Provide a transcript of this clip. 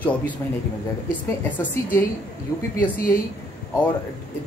24 महीने की मिल जाएगा। इसमें SSC JE, UPPSC AE और